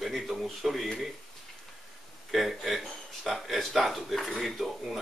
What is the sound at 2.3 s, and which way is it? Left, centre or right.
Speech, centre.